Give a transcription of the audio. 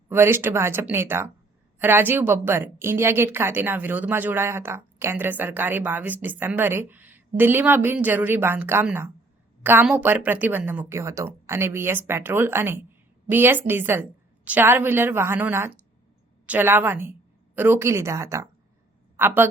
વરિષ્ઠ ભાજપ નેતા Rajiv Babbar India gate ખાતેના વિરોધમાં જોડાયા હતા. કેન્દ્ર સરકારે 22 ડિસેમ્બરે દિલ્હીમાં બિનજરૂરી બાંધકામના કામો પર પ્રતિબંધ મૂક્યો હતો અને બીએસ પેટ્રોલ અને બીએસ ડીઝલ ચાર વ્હીલર વાહનોના ચલાવવાને રોકી લીધા હતા. આ.